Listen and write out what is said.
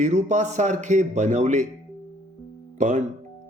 रूपासारखे बनवले, पण.